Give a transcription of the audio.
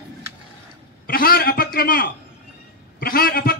Prahar Apakrama. Prahar.